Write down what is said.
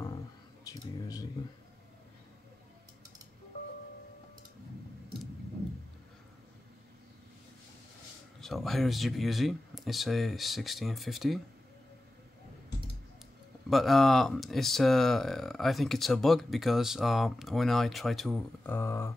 GPU-Z. So here's GPU-Z. It's a 1650, but it's I think it's a bug because when I try to